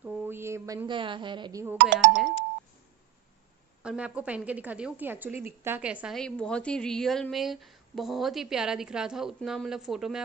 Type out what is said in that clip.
तो ये बन गया है, रेडी हो गया है। और मैं आपको पहन के दिखाती हूँ कि एक्चुअली दिखता कैसा है। ये बहुत ही रियल में बहुत ही प्यारा दिख रहा था, उतना मतलब फ़ोटो में।